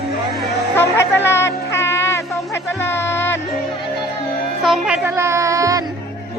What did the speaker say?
ทรงพระเจริญค่ะ ทรงพระเจริญ ทรงพระเจริญ